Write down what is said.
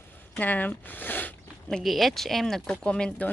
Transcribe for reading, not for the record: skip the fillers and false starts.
Na nag-HM, nagko-comment doon.